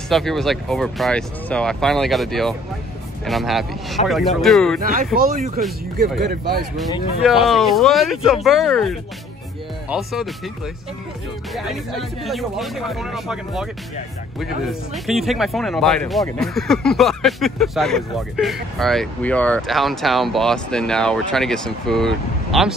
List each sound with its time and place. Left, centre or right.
0.1 s speech: centre
4.7 s speech: right
7.2 s speech: centre
11.5 s speech: centre
14.4 s speech: centre